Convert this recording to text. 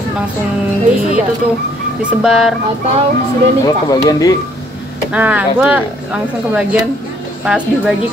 Langsung di itu tuh disebar. Atau sudah nikah? Lo kebagian di? Nah, gue langsung kebagian pas dibagi.